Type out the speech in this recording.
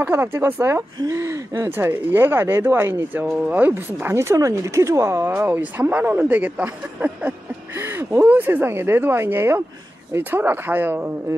찰카닥 찍었어요? 자, 얘가 레드와인이죠. 아유, 무슨 12,000원 이렇게 좋아. 3만원은 되겠다. 오, 세상에. 레드와인이에요? 철화 가요.